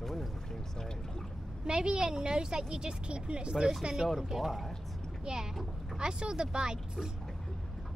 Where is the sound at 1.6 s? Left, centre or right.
Right.